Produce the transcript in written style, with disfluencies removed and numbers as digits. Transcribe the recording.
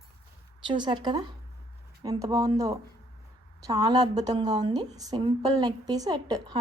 చూసారు కదా ఎంత బాగుందో, చాలా అద్భుతంగా ఉంది. Simple neck piece at.